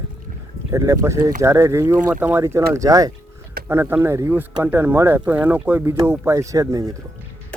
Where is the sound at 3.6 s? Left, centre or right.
Right.